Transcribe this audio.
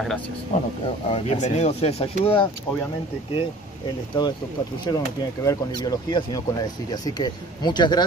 Gracias. Bueno, bienvenido sea esa ayuda. Obviamente que el estado de estos patrulleros no tiene que ver con la ideología, sino con la desidia. Así que muchas gracias.